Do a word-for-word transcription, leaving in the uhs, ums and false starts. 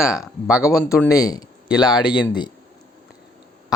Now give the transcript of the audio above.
భగవంతుణ్ణి ఇలా అడిగింది.